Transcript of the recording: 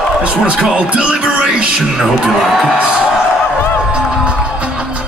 This one is called Deliberation. I hope you like it.